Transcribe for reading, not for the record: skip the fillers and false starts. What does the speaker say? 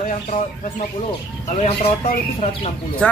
Kalau yang 150, kalau yang trotol itu 160.